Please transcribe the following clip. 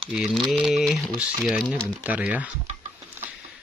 Ini usianya bentar ya.